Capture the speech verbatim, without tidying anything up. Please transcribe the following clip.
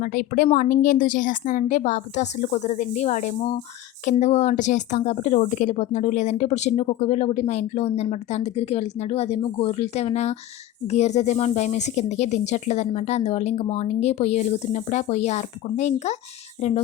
ఇప్పుడే మార్నింగ్ ఎందుకు చేసేస్తున్నానంటే బాబుతో అసలు కుదరదండి. వాడేమో కింద వంట చేస్తాం కాబట్టి రోడ్డుకి వెళ్ళిపోతున్నాడు. లేదంటే ఇప్పుడు చిన్న కుక్క పిల్ల ఒకటి మా ఇంట్లో ఉందనమాట, దాని దగ్గరికి వెళ్తున్నాడు. అదేమో గోర్లతో ఏమైనా గీరుతుందేమో అని భయమేసి కిందకే దించట్లేదు అనమాట. అందువల్ల ఇంకా మార్నింగే పొయ్యి వెలుగుతున్నప్పుడు ఆ పొయ్యి ఆర్పకుండా ఇంకా రెండో.